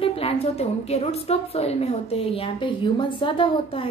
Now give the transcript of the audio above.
Plants होते हैं उनके roots top soil में होते हैं, यहाँ पे ह्यूमस ज्यादा होता है।